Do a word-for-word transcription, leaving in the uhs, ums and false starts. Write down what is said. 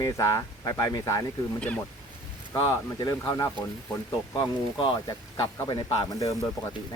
มษาปลายปลายเมษานี่คือมันจะหมด ก็มันจะเริ่มเข้าหน้าฝนฝนตกก็งูก็จะกลับเข้าไปในป่าเหมือนเดิมโดยปกติ